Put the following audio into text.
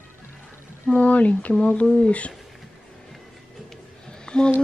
Маленький малыш. Малыш.